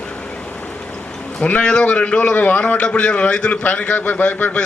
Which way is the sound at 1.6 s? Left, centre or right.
Centre.